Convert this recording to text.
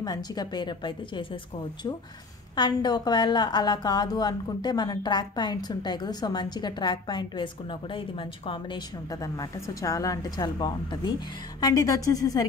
మంచిగా పేరప్ అయితే చేసేసుకోవచ్చు. అండ్ ఒకవేళ అలా కాదు అనుకుంటే మనం ట్రాక్ పాయింట్స్ ఉంటాయి కదా, సో మంచిగా ట్రాక్ పాయింట్ వేసుకున్నా కూడా ఇది మంచి కాంబినేషన్ ఉంటుంది అనమాట. సో చాలా అంటే చాలా బాగుంటుంది. అండ్ ఇది వచ్చేసేసరికి